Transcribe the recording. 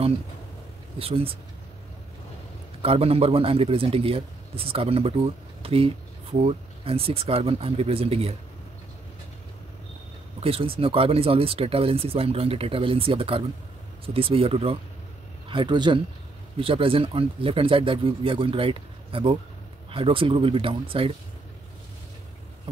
On students, carbon number 1 I am representing here. This is carbon number 2, 3, 4 and 6 carbon I am representing here. Okay students, now carbon is always tetravalency, so I am drawing the tetravalency of the carbon. So this way you have to draw. Hydrogen which are present on left hand side, that we are going to write above. Hydroxyl group will be down side.